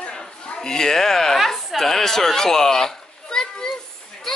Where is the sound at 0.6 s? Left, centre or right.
Centre.